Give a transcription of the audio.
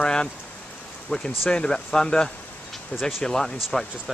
Around. We're concerned about thunder. There's actually a lightning strike just